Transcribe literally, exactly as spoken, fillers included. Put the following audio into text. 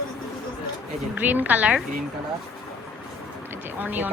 এই যে green colour. Green colour. এই যে অনিয়ন।